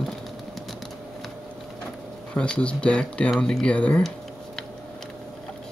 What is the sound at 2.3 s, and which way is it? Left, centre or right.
Speech, centre.